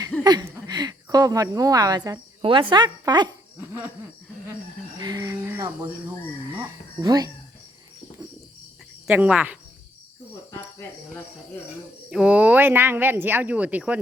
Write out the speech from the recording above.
โคมหอดงัวว่าซั่นหัวซักไป เราบ่เห็นหุ่งเนาะ โอ้ย จังหวะ คือบ่ตัดแว่นแล้วใส่เอื้อลูก โอ้ยนางแว่นสิเอาอยู่ติคน